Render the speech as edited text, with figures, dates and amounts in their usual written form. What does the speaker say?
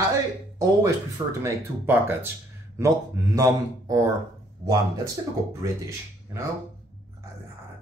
I always prefer to make two pockets, not none or one. That's typical British, you know?